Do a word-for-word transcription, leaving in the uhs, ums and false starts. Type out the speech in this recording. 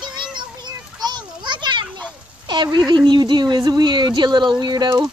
Doing a weird thing. Look at me. Everything you do is weird, you little weirdo.